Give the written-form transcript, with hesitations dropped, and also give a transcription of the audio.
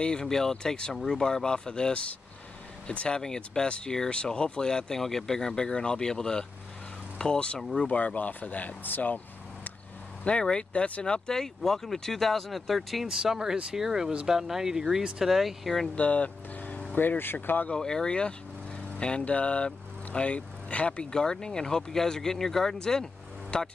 Even be able to take some rhubarb off of this. It's having its best year, so hopefully that thing will get bigger and bigger and I'll be able to pull some rhubarb off of that. So, at any rate, that's an update. Welcome to 2013. Summer is here. It was about 90 degrees today here in the greater Chicago area. And I happy gardening and hope you guys are getting your gardens in. Talk to you.